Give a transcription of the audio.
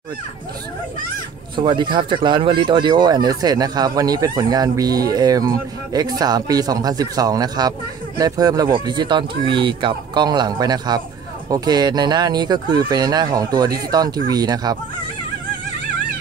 สวัสดีครับ จากร้านวลิต Audio and Access นะครับ วันนี้เป็นผลงาน BM X3 ปี 2012 นะครับ ได้เพิ่มระบบดิจิตอลทีวีกับกล้องหลังไปนะครับ โอเค ในหน้านี้ก็คือเป็นในหน้าของตัวดิจิตอลทีวีนะครับ